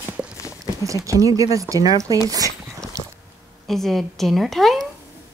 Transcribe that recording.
He's like, can you give us dinner, please? Is it dinner time?